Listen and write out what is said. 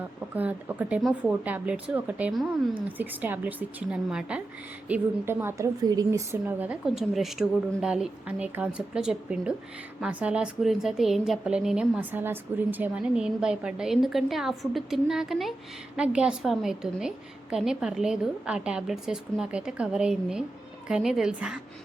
ఒకటేమో 4 ట్యాబ్లెట్స్, ఒకటేమో 6 ట్యాబ్లెట్స్ ఇచ్చిండనమాట. ఇవి ఉంటే మాత్రం ఫీడింగ్ ఇస్తున్నావు కదా, కొంచెం రెస్ట్ కూడా ఉండాలి అనే కాన్సెప్ట్లో చెప్పిండు. మసాలాస్ గురించి అయితే ఏం చెప్పలే. నేనేం మసాలాస్ గురించి ఏమని నేను భయపడ్డా, ఎందుకంటే ఆ ఫుడ్ తిన్నాకనే నాకు గ్యాస్ ఫామ్ అవుతుంది. కానీ పర్లేదు, ఆ ట్యాబ్లెట్స్ వేసుకున్నాకైతే కవర్ అయింది. కానీ తెలుసా,